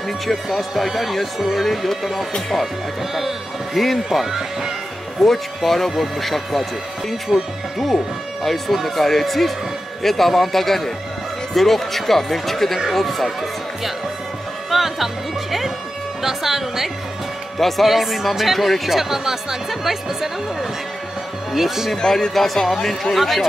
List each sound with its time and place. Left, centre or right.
0.3 s speech: centre
3.7 s speech: centre
5.2 s speech: centre
7.3 s speech: centre
8.5 s speech: centre
14.7 s music: centre
16.2 s a woman's voice: centre
21.5 s speech: centre
21.9 s speech: centre
22.3 s speech: centre